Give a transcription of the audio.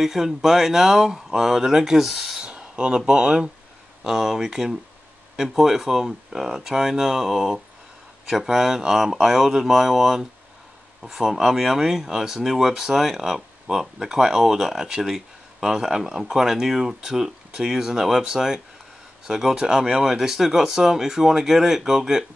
You can buy it now. The link is on the bottom. You can import it from China or Japan. I ordered my one from AmiAmi. It's a new website. Well, they're quite old actually, but I'm kind of new to using that website. So go to AmiAmi. They still got some. If you want to get it, go get.